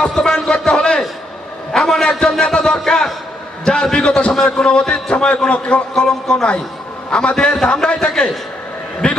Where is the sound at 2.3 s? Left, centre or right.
Centre.